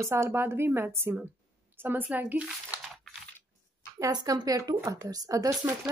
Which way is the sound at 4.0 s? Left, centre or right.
Right.